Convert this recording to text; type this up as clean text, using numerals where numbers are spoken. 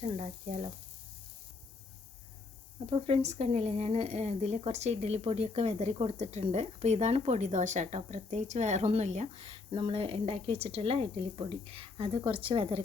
ഉണ്ടാക്കിയാലോ. അപ്പോൾ ഫ്രണ്ട്സ് കണ്ടില്ലേ, ഞാൻ ഇതിൽ കുറച്ച് ഇഡ്ഡലി പൊടിയൊക്കെ വെതറി കൊടുത്തിട്ടുണ്ട്. അപ്പോൾ ഇതാണ് പൊടി ദോശ കേട്ടോ, പ്രത്യേകിച്ച് വേറൊന്നുമില്ല. നമ്മൾ ഉണ്ടാക്കി വെച്ചിട്ടുള്ള ഇഡ്ഡലി പൊടി അത് കുറച്ച് വെതറി.